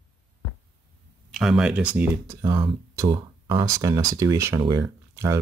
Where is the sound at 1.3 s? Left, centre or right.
Centre.